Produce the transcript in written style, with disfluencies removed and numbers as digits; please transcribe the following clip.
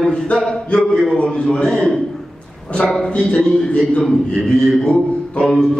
त यो के हो भन्नुहोस् भने शक्ति चाहिँ एकदम हेपिएको तल्लो।